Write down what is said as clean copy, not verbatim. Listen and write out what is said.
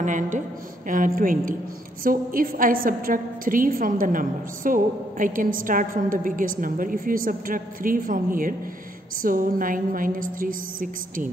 And 20. So if I subtract 3 from the number, so I can start from the biggest number. If you subtract 3 from here, so 9 minus 3 16.